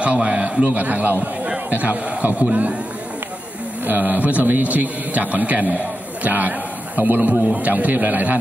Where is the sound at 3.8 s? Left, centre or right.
Right.